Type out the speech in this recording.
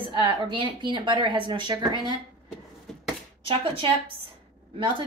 Organic peanut butter. It has no sugar in it. Chocolate chips, melted